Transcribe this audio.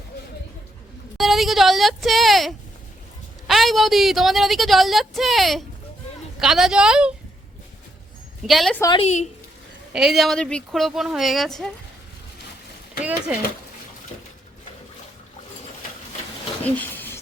তোমাদের ওদিকে জল যাচ্ছে? এই বৌদি, তোমাদের ওদিকে জল যাচ্ছে? কাদা জল গেলে সরি। এই যে আমাদের বৃক্ষরোপণ হয়ে গেছে, ঠিক আছে। ইস।